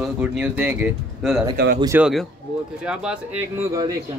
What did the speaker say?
Good news देंगे। रोज़ा रखा हुआ, खुश हो गए हो? बहुत खुश है। बस एक मुर्गा लेके।